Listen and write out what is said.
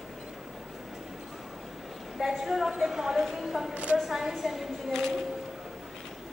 Bachelor of Technology in Computer Science and Engineering.